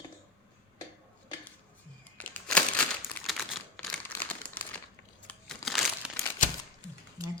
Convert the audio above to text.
น่า